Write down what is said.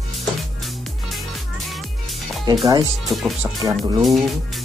Oke guys, cukup sekian dulu.